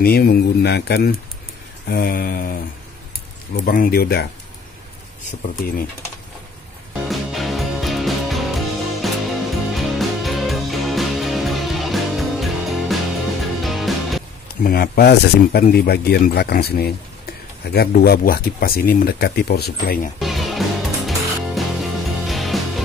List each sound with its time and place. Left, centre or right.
0.0 s speech: left
3.6 s speech: left
7.1 s music: centre
14.6 s speech: left
20.2 s music: centre